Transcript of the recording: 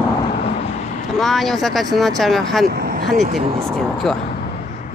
たまにお魚ちゃんが跳ねてるんですけど、今日は。